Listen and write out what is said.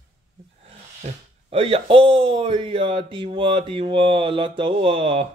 哎呀，哎呀，掂喎掂喎，落到喎。